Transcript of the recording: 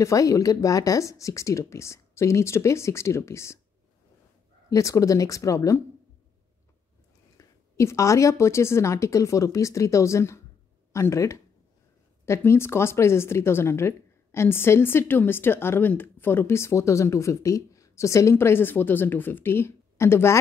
You will get VAT as 60 rupees. So he needs to pay 60 rupees. Let's go to the next problem. If Arya purchases an article for rupees 3100, that means cost price is 3100, and sells it to Mr. Arvind for rupees 4250. So selling price is 4250 and the VAT